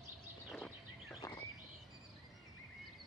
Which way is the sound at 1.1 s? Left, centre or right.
Centre.